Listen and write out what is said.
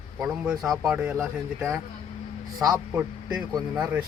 குழம்பு சாப்பாடு எல்லாம் செஞ்சுட்டேன். சாப்பிட்டு கொஞ்ச நேரம் ரெஸ்ட்.